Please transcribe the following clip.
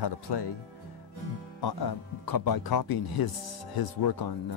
How to play by copying his work on.